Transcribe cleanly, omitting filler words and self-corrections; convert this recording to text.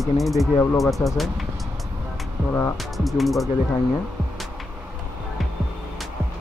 कि नहीं। देखिए आप लोग अच्छा से थोड़ा जूम करके दिखाएंगे।